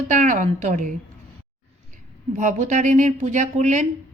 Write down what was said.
তাঁর অন্তরে। ভবতারিণীর পূজা করলেন।